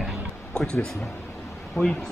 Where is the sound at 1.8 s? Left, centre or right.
Left.